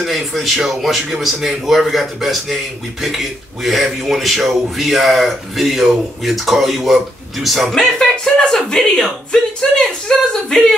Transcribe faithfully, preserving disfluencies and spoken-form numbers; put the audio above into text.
A name for the show. Once you give us a name, whoever got the best name, we pick it. We have you on the show V I video. We call you up, do something. Matter of fact, send us a video. Send, me, send us a video.